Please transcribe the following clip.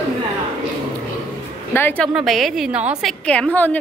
Đây, trông nó bé thì nó sẽ kém hơn.